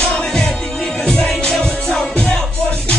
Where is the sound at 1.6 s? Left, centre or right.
Centre.